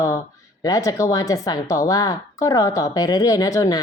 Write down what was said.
แล้วจักรวาลจะสั่งต่อว่าก็รอต่อไปเรื่อยๆนะเจ้านาย